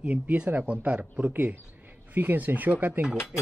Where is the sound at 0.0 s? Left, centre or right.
Right.